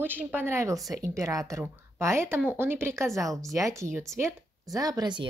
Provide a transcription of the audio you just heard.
Очень понравился императору, поэтому он и приказал взять ее цвет за образец.